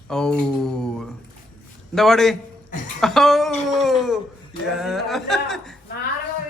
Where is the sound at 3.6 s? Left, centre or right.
Centre.